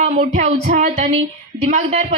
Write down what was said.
मोठ्या उत्साहात आणि दिमागदार.